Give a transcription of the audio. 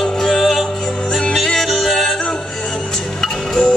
Broke in the middle of the winter.